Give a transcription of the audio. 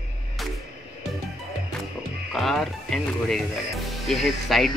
Car and घोड़े की गाड़ी। ये है साइड।